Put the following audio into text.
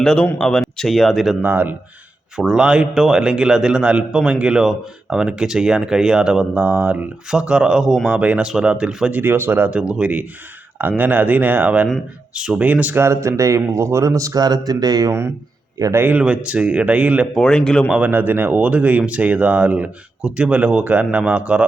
വല്ലതും അവൻ ചെയ്യാതിരുന്നാൽ, ഫുള്ളായിട്ടോ അല്ലെങ്കിൽ അതിൽ നിന്ന് അല്പമെങ്കിലോ അവനക്ക് ചെയ്യാൻ കഴിയാതെ വന്നാൽ, ഫഖറഅഹു മാ ബൈന സ്വലാത്തിൽ ഫജ്രി വ സ്വലാത്തിൽ ളുഹുരി, അങ്ങനെ അതിനെ അവൻ സുബഹി നിസ്കാരത്തിന്റെയും ളുഹുർ നിസ്കാരത്തിന്റെയും ഇടയിൽ വെച്ച്, ഇടയിൽ എപ്പോഴെങ്കിലും അവൻ അതിനെ ഓതുകയും ചെയ്താൽ, കുത്തിബ ലഹു കഅന്നമാ.